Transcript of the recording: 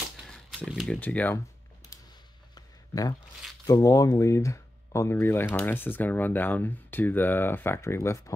So you'll be good to go. Now, the long lead on the relay harness is going to run down to the factory lift pump.